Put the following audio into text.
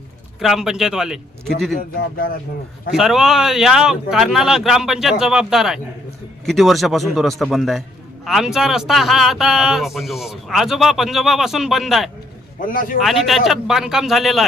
ग्रामपंचायतवाले. किती? सर्व या कारणाला ग्रामपंचायत जबाबदार आहे. किती वर्षापासून तो रस्ता बंद आहे? आमचा रस्ता हा आता आजोबा पंजोबापासून बंद आहे आणि त्याच्यात बांधकाम झालेलं आहे.